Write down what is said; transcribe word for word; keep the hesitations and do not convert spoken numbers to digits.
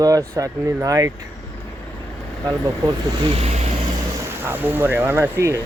બસ આજની નાઇટ, કાલ બપોર સુધી આબુમાં રહેવાના છીએ.